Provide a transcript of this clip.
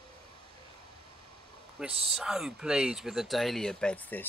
We're so pleased with the dahlia beds this